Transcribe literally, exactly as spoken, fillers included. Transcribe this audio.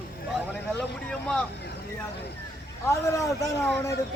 அவனை வெல்ல முடியுமா? முடியாது. அதனால் தான் அவனிடத்தில்.